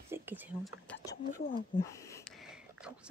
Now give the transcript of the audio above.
새끼 제 영상 다 청소하고.